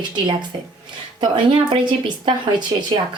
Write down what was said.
Tasty લાગશે. તો અહીંયા આપણે જે પિસ્તા હોય છે, જે આખા